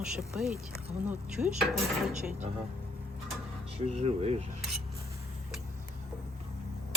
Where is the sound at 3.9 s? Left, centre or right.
Centre.